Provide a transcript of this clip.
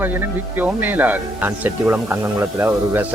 வகையிலும் விற்கவும் மேலாது. நான் செட்டிகுளம் கங்கங்குளத்தில் ஒரு